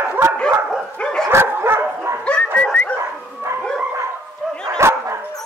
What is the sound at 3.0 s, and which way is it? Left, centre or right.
Dog, right.